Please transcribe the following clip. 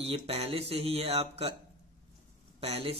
ये पहले से ही है आपका, पहले।